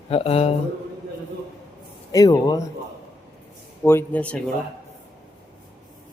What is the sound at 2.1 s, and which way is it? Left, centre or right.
Speech, centre.